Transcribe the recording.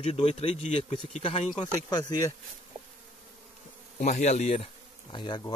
De 2, 3 dias. Com esse aqui que a rainha consegue fazer uma realeira. Aí agora.